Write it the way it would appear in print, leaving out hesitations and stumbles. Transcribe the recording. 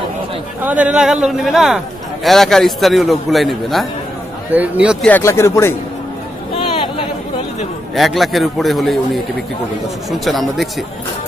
আমাদের এলাকার লোক নেবে না, এলাকার স্থানীয় লোকগুলাই নেবে না। তো এর নিয়ত কি 1 লাখের উপরেই? 1 লাখের উপরে হলে উনি এটি বিক্রি করবেন। দর্শক শুনছেন, আমরা দেখছি।